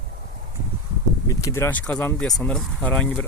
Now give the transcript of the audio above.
Bitki direnç kazandı diye sanırım herhangi bir